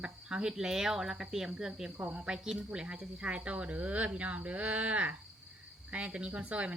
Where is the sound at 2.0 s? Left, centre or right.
Right.